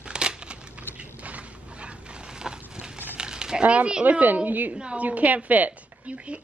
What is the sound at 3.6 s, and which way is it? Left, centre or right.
Speech, right.